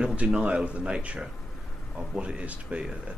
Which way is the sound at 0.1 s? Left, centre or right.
Right.